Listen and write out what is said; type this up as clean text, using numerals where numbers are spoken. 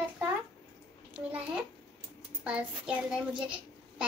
का मिला है। पर्स के अंदर मुझे।